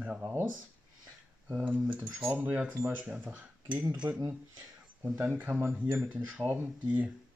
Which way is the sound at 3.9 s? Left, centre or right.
Centre.